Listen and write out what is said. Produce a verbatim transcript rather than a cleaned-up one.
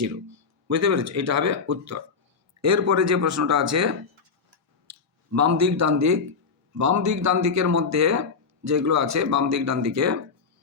Zero. বুঝতে পেরেছ? এটা হবে উত্তর। এরপরে যে প্রশ্নটা আছে, বাম দিক ডান দিক, বাম দিক ডান দিকের মধ্যে যেগুলো আছে, বাম দিক ডান দিকে।